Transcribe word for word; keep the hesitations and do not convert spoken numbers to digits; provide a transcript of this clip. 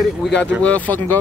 We got the motherfucking go.